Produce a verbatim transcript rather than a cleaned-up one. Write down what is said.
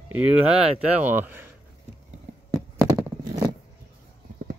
You had that one.